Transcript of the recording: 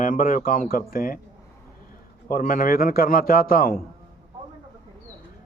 Member जो काम करते हैं। और मैं निवेदन करना चाहता हूँ।